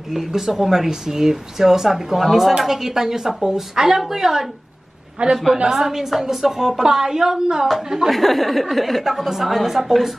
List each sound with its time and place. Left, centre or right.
0.1 s a woman's voice: centre
5.2 s a woman's voice: right
5.7 s speech: centre
8.1 s a woman's voice: centre